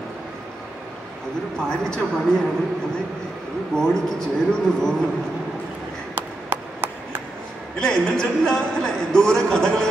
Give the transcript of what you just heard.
അതൊരു ഭാരിച്ച പണിയാണ്. അത് ഈ ബോഡിക്ക് ചേരുമെന്ന് തോന്നുന്നു. ഇല്ല, ഇന്ദ്രൻ ചേട്ടന്റെ അല്ല, എന്തോരം കഥകൾ.